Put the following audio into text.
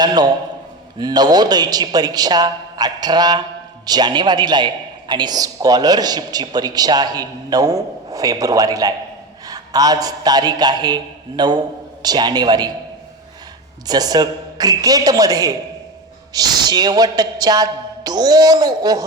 मित्रांनो, नवोदयची परीक्षा 18 जानेवारीला आहे आणि स्कॉलरशिपची परीक्षा ही 9 फेब्रुवारीला आहे. आज तारीख आहे 9 जानेवारी. जसं क्रिकेटमध्ये शेवटच्या दोन.